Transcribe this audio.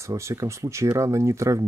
Во всяком случае, рана не травмируется.